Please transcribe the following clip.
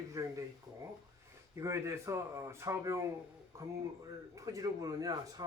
규정되어 있고, 이거에 대해서 사업용 건물 토지로 보느냐,